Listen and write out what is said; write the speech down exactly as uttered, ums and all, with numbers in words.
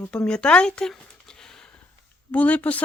Ви пам'ятаєте, були посаджені.